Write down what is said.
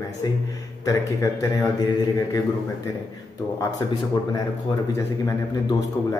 ऐसे ही तरक्की करते रहें और धीरे धीरे करके ग्रो करते रहें। तो आप सभी सपोर्ट बनाए रखो। और अभी जैसे कि मैंने अपने दोस्त को बुलाया।